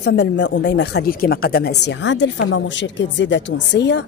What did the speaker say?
فما أميمة خليل كما قدمها السي عادل، فما مشاركات زادة تونسية.